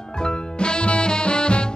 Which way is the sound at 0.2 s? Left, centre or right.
Left.